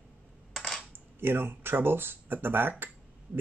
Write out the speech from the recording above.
you know, trebles at the back.